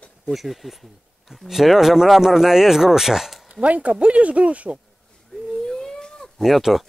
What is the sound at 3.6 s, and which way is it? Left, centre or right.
Speech, right.